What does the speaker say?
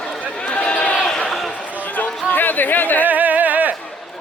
해야 돼, 해야 돼. 해.